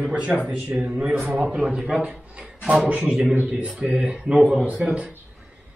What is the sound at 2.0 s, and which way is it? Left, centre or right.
Speech, right.